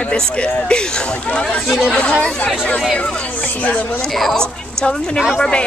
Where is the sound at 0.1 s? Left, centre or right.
Centre.